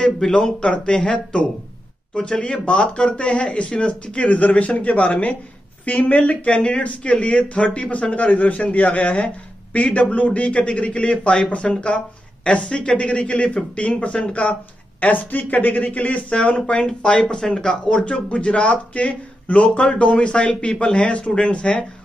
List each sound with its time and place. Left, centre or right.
0.3 s a man's voice: left
16.8 s speech: left